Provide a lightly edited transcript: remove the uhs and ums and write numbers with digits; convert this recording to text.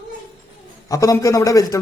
അപ്പോൾ നമുക്ക് നമ്മുടെ വെജിറ്റബിൾ